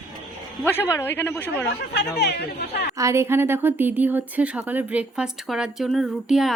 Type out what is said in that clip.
বসে পড়ো, এখানে বসে পড়ো। আর এখানে দেখো দিদি হচ্ছে সকালে ব্রেকফাস্ট করার জন্য রুটি আর